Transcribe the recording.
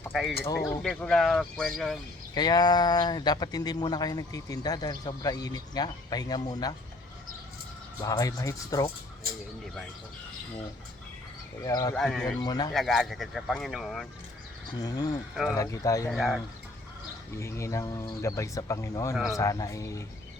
Pakainit. Oo. Hindi ko na kwento. Kaya dapat hindi muna kayo nagtitinda dahil sobra init nga. Pahinga muna. Baka kayo ma-heat stroke. Eh, hindi ba ito? Oo. Kaya tigilan muna. Nag-aasa ka sa Panginoon. Oo. Palagi tayong hihingi ng gabay sa Panginoon na sana ay.